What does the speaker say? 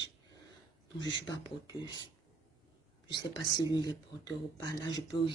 Donc, je ne suis pas porteuse. Je ne sais pas si lui, il est porteur ou pas. Là, je peux.